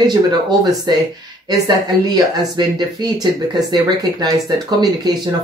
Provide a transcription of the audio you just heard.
With the overstay is that a Leo has been defeated because they recognize that communication of